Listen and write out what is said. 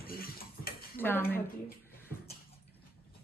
Chowmein.